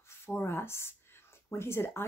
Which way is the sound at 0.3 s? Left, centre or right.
Left.